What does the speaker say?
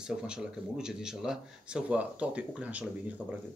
سوف إن شاء الله كمولود جديد إن شاء الله سوف تعطي أكلها إن شاء الله بإذن الله.